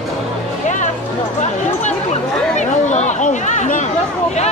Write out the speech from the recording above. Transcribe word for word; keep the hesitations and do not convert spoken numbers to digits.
Yeah. And I was like, oh, snap.